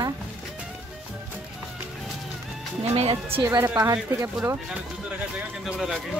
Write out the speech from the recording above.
নেমে যাচ্ছি এবারে পাহাড় থেকে পুরো।